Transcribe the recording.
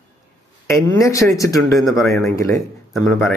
എന്നെ ക്ഷണിച്ചിട്ടുണ്ട് എന്ന് പറയണമെങ്കിൽ നമ്മൾ.